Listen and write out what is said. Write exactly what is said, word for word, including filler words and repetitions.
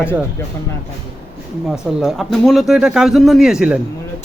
আচ্ছা। যখন না থাকে। মাশাআল্লাহ। আপনি মূলত এটা কার জন্য নিয়েছিলেন? মূলত।